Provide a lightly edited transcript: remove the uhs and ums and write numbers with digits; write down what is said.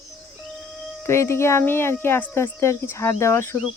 তো এদিকে আমি আর কি আস্তে আস্তে আর কি ঝাড় দেওয়া শুরু।